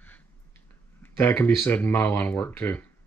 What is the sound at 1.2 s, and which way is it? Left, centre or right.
Speech, left.